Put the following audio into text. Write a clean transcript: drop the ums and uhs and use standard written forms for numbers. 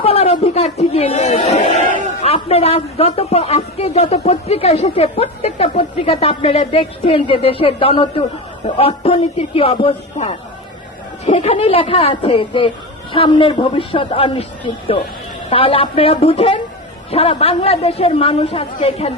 বলার অধিকার ছিনিয়ে নিয়েছে। আপনারা আজকে যত পত্রিকা এসেছে, প্রত্যেকটা পত্রিকাতে আপনারা দেখছেন যে দেশের অর্থনীতির কি অবস্থা। সেখানেই লেখা আছে যে সামনের ভবিষ্যৎ অনিশ্চিত। তাহলে আপনারা বুঝেন, সারা বাংলাদেশের মানুষ আজকে এখান।